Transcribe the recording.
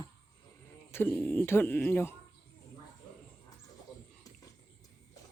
ทุนทุนอยู่